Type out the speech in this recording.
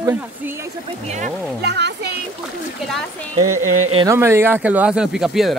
Sí, hay sopa de piedra. Oh. Las hacen, porque que las hacen. No me digas que lo hacen los picapiedra.